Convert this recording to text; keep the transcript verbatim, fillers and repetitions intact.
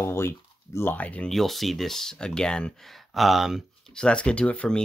Lied, and you'll see this again. Um, so that's gonna do it for me.